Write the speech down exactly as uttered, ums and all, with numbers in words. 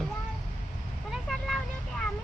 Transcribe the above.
प्रसाद लावली होती आम्ही.